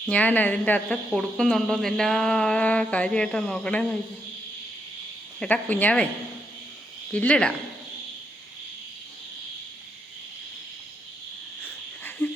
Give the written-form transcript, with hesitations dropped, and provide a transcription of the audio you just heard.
ഞാൻ അതിന്റെ അകത്ത് കൊടുക്കുന്നുണ്ടോന്ന് എല്ലാ കാര്യമായിട്ടാണ് നോക്കണേ നോക്കി. ഏട്ടാ കുഞ്ഞാവേ, ഇല്ലടാ.